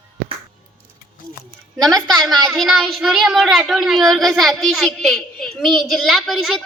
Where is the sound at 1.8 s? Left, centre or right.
Centre.